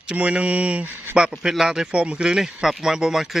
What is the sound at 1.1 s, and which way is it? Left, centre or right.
Speech, centre.